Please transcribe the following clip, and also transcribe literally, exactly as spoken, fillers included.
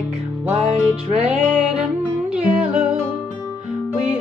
White, red and yellow. We